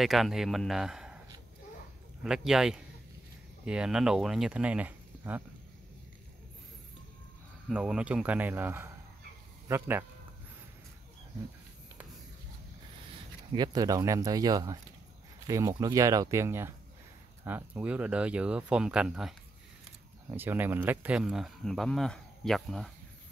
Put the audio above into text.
Cây cành thì mình lách dây thì nó nụ nó như thế này này. Đó. Nụ nói chung cây này là rất đặc, ghép từ đầu năm tới giờ thôi. Đi một nước dây đầu tiên nha. Đó, chủ yếu là đỡ giữ form cành thôi. Sau này mình lách thêm, mình bấm giật nữa.